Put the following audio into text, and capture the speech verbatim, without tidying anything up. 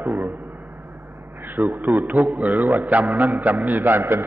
สู้ สุขสู้ทุกข์หรือว่าจำนั่นจำนี่ได้เป็น